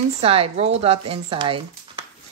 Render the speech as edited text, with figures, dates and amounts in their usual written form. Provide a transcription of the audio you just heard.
Inside, rolled up inside.